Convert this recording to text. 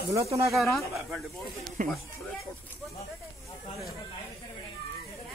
बोला तो ना कह रहा।